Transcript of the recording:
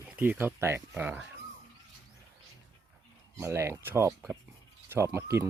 ที่เขาแตกมา แมลงชอบครับ ชอบมากิน